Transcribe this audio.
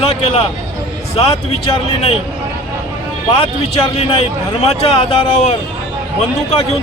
केला, जात विचारली नाही, पात विचारली नाही, धर्माच्या आधारावर बंदुका घेऊन.